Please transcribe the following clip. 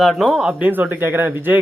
விளையாடணும் அப்படின்னு சொல்லிட்டு கேக்குறேன். விஜய்.